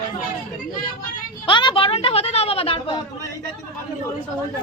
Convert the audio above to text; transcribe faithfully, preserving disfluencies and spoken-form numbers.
ও আমার বরণটা হতে দাও বাবা, তারপর।